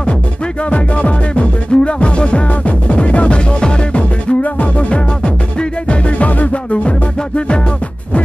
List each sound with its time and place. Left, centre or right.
0.7 s music: left